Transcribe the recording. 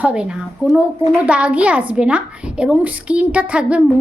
হবে না, কোনো দাগই আসবে না এবং স্কিনটা থাকবে।